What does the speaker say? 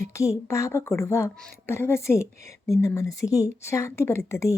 ಬಾಬಾ ಕೊಡುವ ಭರವಸೆ, ನಿನ್ನ ಮನಸ್ಸಿಗೆ ಶಾಂತಿ ಬರುತ್ತದೆ.